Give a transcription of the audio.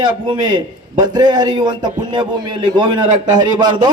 ಭೂಮಿ, ಭದ್ರೆ ಹರಿಯುವಂತ ಪುಣ್ಯ ಭೂಮಿಯಲ್ಲಿ ಗೋವಿನ ರಕ್ತ ಹರಿಬಾರದು.